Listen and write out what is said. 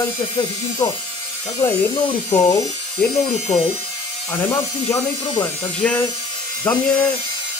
Se, řídím to takhle jednou rukou a nemám s tím žádný problém. Takže za mě.